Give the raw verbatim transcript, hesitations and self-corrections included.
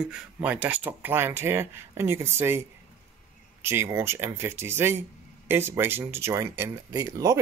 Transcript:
My desktop client here, and you can see G Walsh M fifty Z is waiting to join in the lobby.